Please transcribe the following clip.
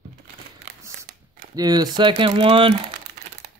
Let's do the second one.